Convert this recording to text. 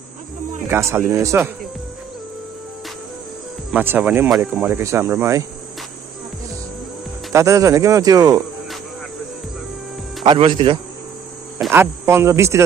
घाँस हालिदिनु रहेछ। माछा पनि मरेको मरेकै छ हाम्रोमा है। तातो छ भने कि त्यो 8 बजीतिर अनि 8:15-20तिर।